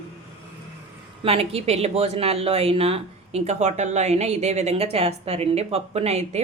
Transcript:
మనకి పెళ్లి భోజనాల్లో అయినా ఇంకా హోటల్లో అయినా ఇదే విధంగా చేస్తారండి. పప్పునైతే.